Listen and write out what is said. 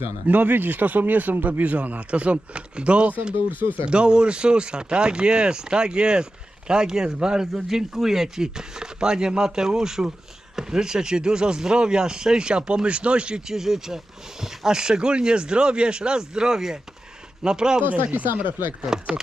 No widzisz, to nie są do bizona, to są do Ursusa. Do Ursusa, tak jest, tak jest, tak jest. Bardzo dziękuję Ci, panie Mateuszu. Życzę Ci dużo zdrowia, szczęścia, pomyślności Ci życzę. A szczególnie zdrowie, jeszcze raz zdrowie. Naprawdę. To jest taki sam reflektor, co